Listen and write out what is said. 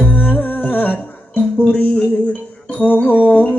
ราชบุรี ขอ